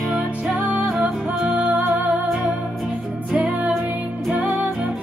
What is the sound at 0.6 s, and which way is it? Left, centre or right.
Music, right.